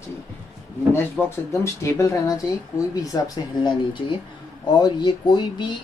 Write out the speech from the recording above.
चाहिए। Nest box एकदम stable रहना चाहिए, कोई भी हिसाब से हिलना नहीं चाहिए। और ये कोई भी